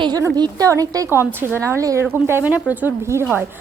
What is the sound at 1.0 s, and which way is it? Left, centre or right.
A woman's voice, right.